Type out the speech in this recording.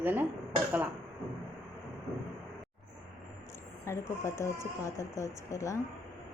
பார்க்கலாம். அடுப்பை பற்ற வச்சு பாத்திரத்தை வச்சுக்கலாம்.